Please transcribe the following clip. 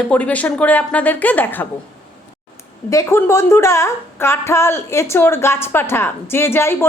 পরিবেশন করে আপনাদেরকে দেখাবো। দেখুন বন্ধুরা, কাঁঠাল, এঁচোড়, গাছপাঠা যে যাই।